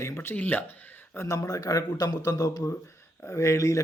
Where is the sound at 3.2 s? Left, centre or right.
Left.